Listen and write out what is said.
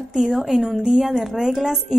En un día de reglas y